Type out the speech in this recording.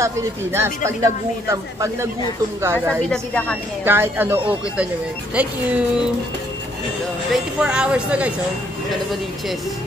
Pilipinas. Pag nagutom ka, guys. Nasa bida-bida kami ngayon. Kahit ano, okay nyo eh. Thank you! 24 hours na, guys, oh. Sa Novaliches.